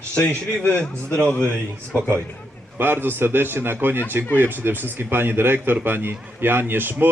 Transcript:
Szczęśliwy, zdrowy i spokojny. Bardzo serdecznie na koniec dziękuję przede wszystkim pani dyrektor, pani Joannie Szmul.